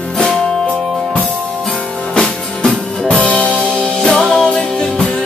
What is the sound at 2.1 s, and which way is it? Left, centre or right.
Music, centre.